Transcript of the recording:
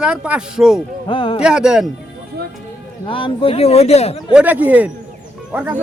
500 টেহা দেন। না, আমি কইছি ওইটা। ওটা কি হের ওর কাছে?